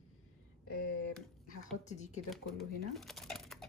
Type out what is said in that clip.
هحط دي كده كله هنا.